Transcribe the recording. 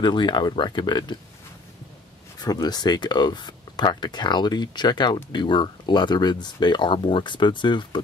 Definitely, I would recommend, from the sake of practicality, check out newer Leathermans. They are more expensive, but